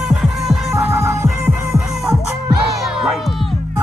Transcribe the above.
Right.